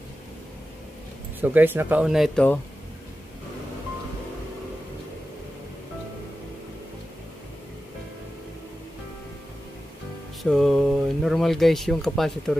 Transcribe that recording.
So guys, naka-on na ito. So normal guys yung capacitor.